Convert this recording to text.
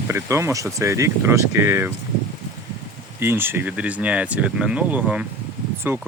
При тому, що цей рік трошки інший, відрізняється від минулого. Цукор.